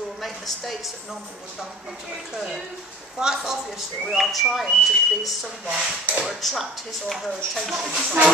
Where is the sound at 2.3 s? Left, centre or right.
Centre.